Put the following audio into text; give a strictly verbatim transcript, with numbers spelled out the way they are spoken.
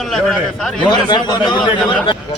ఏమండి?